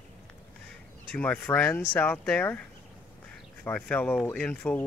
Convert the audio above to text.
To my friends out there, my fellow info